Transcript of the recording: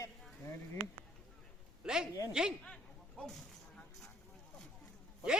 เล็งยิง